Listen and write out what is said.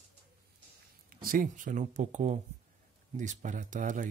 Sí, suena un poco disparatada la